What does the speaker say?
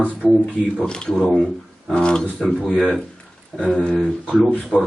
Spółki, pod którą występuje klub sportowy.